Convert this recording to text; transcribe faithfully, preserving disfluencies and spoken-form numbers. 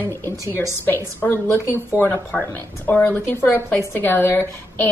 Into your space or looking for an apartment or looking for a place together.